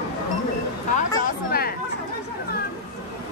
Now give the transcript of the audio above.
好，走是吧？